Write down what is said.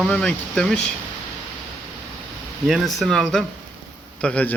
Tamamen kilitlemiş. Yenisini aldım. Takacağım.